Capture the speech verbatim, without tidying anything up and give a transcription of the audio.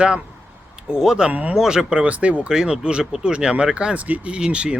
Ця угода може привести в Україну дуже потужні американські і інші.